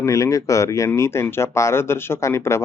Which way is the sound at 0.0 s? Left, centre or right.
Left.